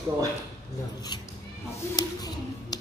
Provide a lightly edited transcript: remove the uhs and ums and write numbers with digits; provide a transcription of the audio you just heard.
Rồi.